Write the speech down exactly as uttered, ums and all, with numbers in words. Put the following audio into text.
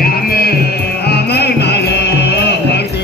ሐመልማለ ወርቅ።